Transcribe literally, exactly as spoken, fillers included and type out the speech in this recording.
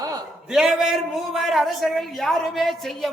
தேவர் மூவர் அரசர்கள் யாருமே செய்ய.